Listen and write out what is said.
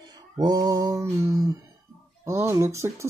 Well, oh, it looks like the